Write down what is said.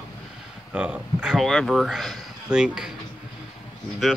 However, I think this